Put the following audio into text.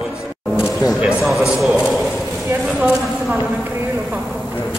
Ne, samo za slovo. Jedno slovo nam se malo nakrivilo, pa.